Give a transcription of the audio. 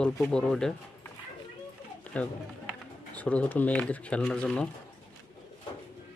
অল্প বড়, এটা ছোট ছোট মেয়েদের খেলনার জন্য।